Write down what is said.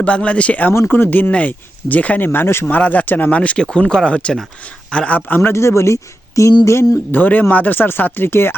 বাংলাদেশে এমন কোনো দিন নাই যেখানে মানুষ মারা যাচ্ছে না, মানুষকে খুন করা হচ্ছে না। আর আমরা যদি বলি 3 দিন ধরে মাদ্রাসার ছাত্রীকে